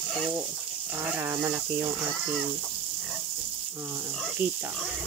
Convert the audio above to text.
Po para malaki yung ating kita.